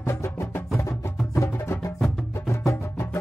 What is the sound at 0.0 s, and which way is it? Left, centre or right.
Music, left.